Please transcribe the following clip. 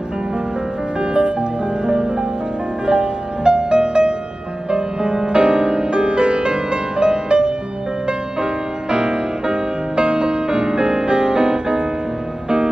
(no speech)